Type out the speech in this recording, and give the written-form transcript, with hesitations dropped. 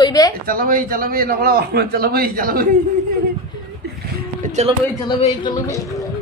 হইবে। চলো ভাই, চলো ভাই, নকড়ো, চলো ভাই, চলো ভাই, চলো ভাই, চলো ভাই, চলো ভাই।